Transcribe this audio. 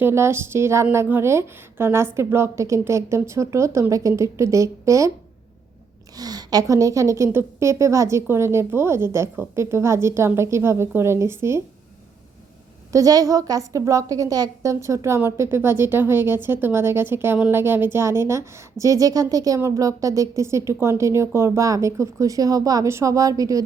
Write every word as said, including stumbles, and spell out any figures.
চলে আসছি রান্নাঘরে, কারণ আজকের ব্লগটা কিন্তু একদম ছোট, তোমরা কিন্তু একটু দেখবে। এখন এখানে কিন্তু পেঁপে ভাজি করে নেব। এই যে দেখো পেঁপে ভাজিটা আমরা কিভাবে করে নিছি। তো যাই হোক, আজকে ব্লগটা কিন্তু একদম ছোট, আমার পেঁপে ভাজিটা হয়ে গেছে। তোমাদের কাছে কেমন লাগে আমি জানি না, যে যেখান থেকে আমার ব্লগটা দেখতেছি একটু কন্টিনিউ করবা, আমি খুব খুশি হব। আমি সবার ভিডিও।